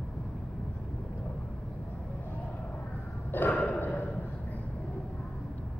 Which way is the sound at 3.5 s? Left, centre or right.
Left.